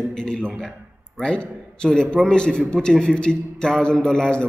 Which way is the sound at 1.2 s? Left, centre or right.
Centre.